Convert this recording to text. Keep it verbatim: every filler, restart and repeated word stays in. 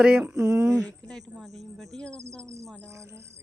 ഇത്രയും ഉം. ബേക്കിലായിട്ട് മലയും ഇവിടെ അതെന്താ മല പോലെ.